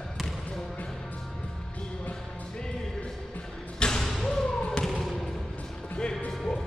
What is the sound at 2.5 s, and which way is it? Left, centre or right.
Music, left.